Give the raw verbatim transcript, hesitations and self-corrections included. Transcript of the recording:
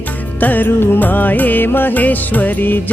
തരുമായേ Maheshwari.